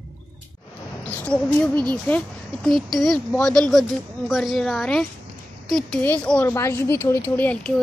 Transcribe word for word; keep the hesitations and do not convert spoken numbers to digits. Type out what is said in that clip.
दोस्तों अभी अभी देखें इतनी तेज़ बादल गरज रहे हैं, इतनी तेज़, और बारिश भी थोड़ी थोड़ी हल्की हो।